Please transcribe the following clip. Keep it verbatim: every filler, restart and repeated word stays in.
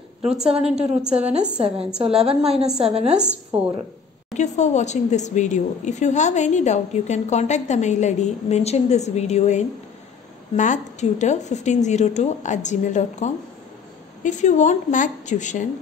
Root seven into root seven is seven. So eleven minus seven is four. Thank you for watching this video. If you have any doubt, you can contact the mail I D mentioned this video in math tutor fifteen zero two at gmail dot com. If you want math tuition,